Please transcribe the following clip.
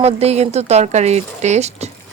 মধ্যেই কিন্তু তরকারির টেস্ট।